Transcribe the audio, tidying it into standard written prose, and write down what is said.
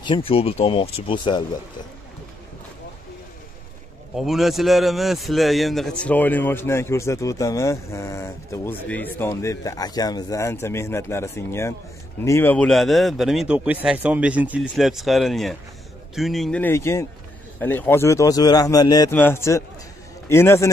Kim Cobalt olmoqchi bo'lsa albatta. Obunachilarimiz, sizlarga bunaqa chiroyli mashinani ko'rsatib o'taman. Bitta O'zbekistonda bitta akamizni ancha mehnatlari singan Niva bo'ladi. 1985-yil ishlab chiqarilgan. Tuningda lekin hali Hojiboy Tojiboy rahmatli aytmoqchi, enasini.